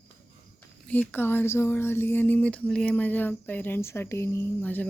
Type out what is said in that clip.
मी कारजवळ आली आणि मी थांबली आहे माझ्या पेरेंट्ससाठी आणि माझ्या.